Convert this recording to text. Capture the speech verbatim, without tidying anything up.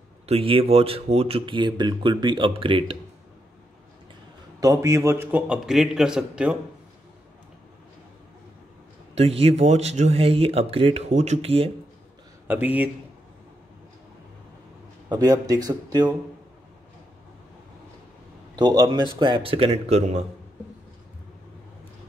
तो ये वॉच हो चुकी है बिल्कुल भी अपग्रेड। तो आप ये वॉच को अपग्रेड कर सकते हो। तो ये वॉच जो है ये अपग्रेड हो चुकी है। अभी ये अभी आप देख सकते हो। तो अब मैं इसको ऐप से कनेक्ट करूँगा।